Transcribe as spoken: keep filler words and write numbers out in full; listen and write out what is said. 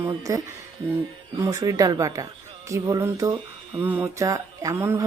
মধ্যে মুসুরির ডাল বাটা। কি বলুন তো, মোচা এমনভাবে।